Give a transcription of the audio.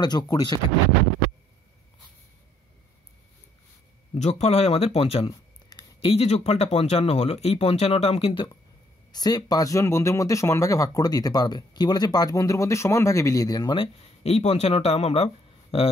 যোগ করি, সেক্ষেত্রে যোগফল হয় আমাদের 55। এই যে যোগফলটা 55 হলো, এই 55টা আম কিন্তু সে পাঁচজন বন্ধুর মধ্যে সমান ভাগে ভাগ করে দিতে পারবে। কি বলেছে? পাঁচ বন্ধুর মধ্যে সমান ভাগে বিলিয়ে দিলেন, মানে এই 55টা আম আমরা